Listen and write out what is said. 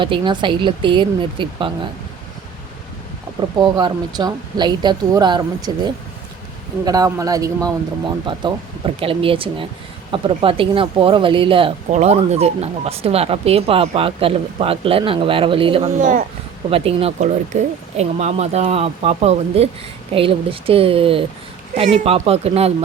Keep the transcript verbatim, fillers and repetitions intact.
பார்த்திங்கன்னா சைடில் தேர் நிறுத்தியிருப்பாங்க. அப்புறம் போக ஆரம்பித்தோம். லைட்டாக தூற ஆரம்பிச்சது. எங்கடா மழை அதிகமாக வந்துருமோன்னு பார்த்தோம். அப்புறம் கிளம்பியாச்சுங்க. அப்புறம் பார்த்திங்கன்னா போகிற வழியில் குளம் இருந்தது. நாங்கள் ஃபஸ்ட்டு வரப்பயே பா பார்க்கல பார்க்கல நாங்கள் வேறு வழியில் வந்தோம். இப்போ பார்த்திங்கன்னா குளம் இருக்குது. எங்கள் மாமா தான் பாப்பாவை வந்து கையில் பிடிச்சிட்டு தண்ணி பாப்பாவுக்குன்னா அது.